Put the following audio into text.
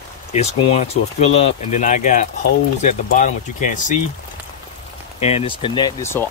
It's going to a fill up, and then I got holes at the bottom, which you can't see, and it's connected. So